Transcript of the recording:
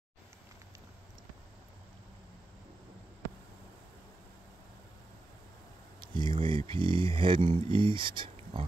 UAP heading east.